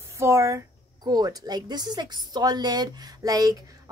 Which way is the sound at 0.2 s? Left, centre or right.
Right.